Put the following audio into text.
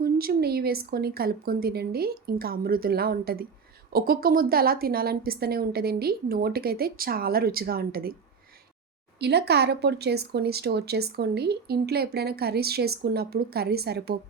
కొంచెం నెయ్యి వేసుకొని కలుపుకొని తినండి, ఇంకా అమృతంలా ఉంటుంది. ఒక్కొక్క ముద్ద అలా తినాలనిపిస్తూనే ఉంటుందండి. నోటికైతే చాలా రుచిగా ఉంటుంది. ఇలా కారపొడి చేసుకొని స్టోర్ చేసుకోండి. ఇంట్లో ఎప్పుడైనా కర్రీస్ చేసుకున్నప్పుడు కర్రీ సరిపోకపోతే.